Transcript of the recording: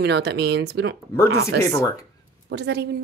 Even know what that means. We don't... Emergency Office. Paperwork. What does that even mean?